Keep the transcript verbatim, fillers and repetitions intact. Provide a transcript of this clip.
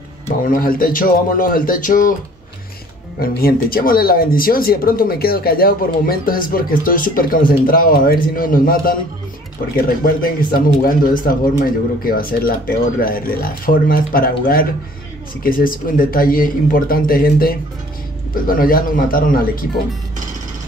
Vámonos al techo, vámonos al techo. Bueno, mi gente, echémosle la bendición. Si de pronto me quedo callado por momentos es porque estoy súper concentrado, a ver si no nos matan. Porque recuerden que estamos jugando de esta forma y yo creo que va a ser la peor de las formas para jugar. Así que ese es un detalle importante, gente. Pues bueno, ya nos mataron al equipo.